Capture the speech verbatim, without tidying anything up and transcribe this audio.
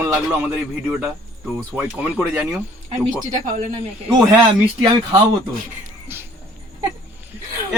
লাগলো আমাদের এই ভিডিওটা, তো সবাই কমেন্ট করে জানিও। আর মিষ্টিটা খাওয়ালে না আমি একে। ও হ্যাঁ, মিষ্টি আমি খাওয়াবো তো।